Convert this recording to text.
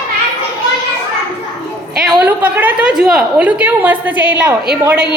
એ ઓલું પકડો તો જુઓ, ઓલું કેવું મસ્ત છે. એ લાવો, એ બોર્ડ અહીંયા.